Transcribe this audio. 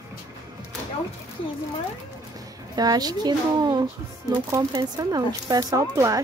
É uns de 15, mas... Eu acho que não compensa não. Tipo, é só o plástico.